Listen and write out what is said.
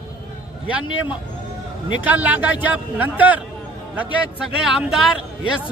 यांनी निकाल लागायच्या नंतर लगेच सगळे आमदार हे.